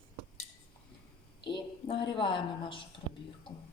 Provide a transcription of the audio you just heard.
І нагріваємо нашу пробірку.